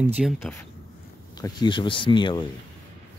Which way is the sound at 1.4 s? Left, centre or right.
Centre.